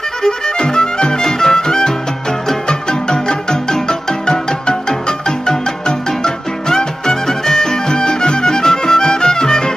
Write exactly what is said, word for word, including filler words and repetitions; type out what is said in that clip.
(no speech)